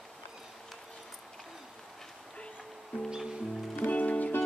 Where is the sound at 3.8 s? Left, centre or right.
Left.